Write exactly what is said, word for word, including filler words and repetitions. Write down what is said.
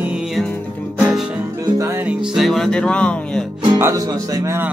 In the confession booth. I ain't even say what I did wrong yet. I was just gonna say, man, I